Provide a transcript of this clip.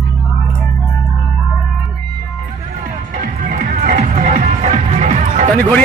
तनी घोड़ी।